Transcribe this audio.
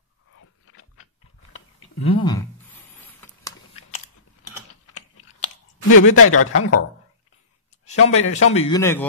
略微带点甜口，相比于那个。